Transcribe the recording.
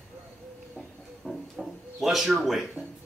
Plus your weight.